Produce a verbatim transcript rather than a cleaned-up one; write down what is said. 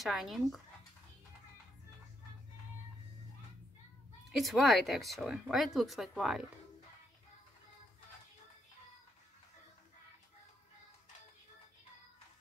Shining. It's white actually. Why it looks like white?